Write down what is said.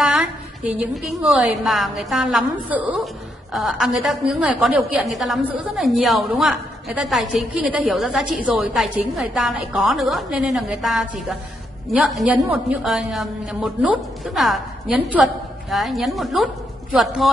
Ấy, thì những cái người mà người ta nắm giữ, những người có điều kiện người ta nắm giữ rất là nhiều, đúng không ạ? Người ta tài chính, khi người ta hiểu ra giá trị rồi, tài chính người ta lại có nữa, nên là người ta chỉ cần nhấn một nút, tức là nhấn chuột, đấy, nhấn một nút chuột thôi.